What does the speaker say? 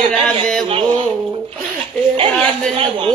Erha mwẹ vbo, erha mwẹ vbo.